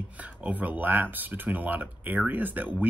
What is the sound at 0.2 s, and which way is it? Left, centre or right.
Speech, right.